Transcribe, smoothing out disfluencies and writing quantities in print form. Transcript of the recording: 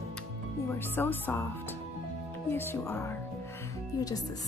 You are so soft. Yes, you are. You're just the